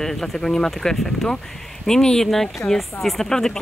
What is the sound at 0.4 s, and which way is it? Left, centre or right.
A woman's voice, centre.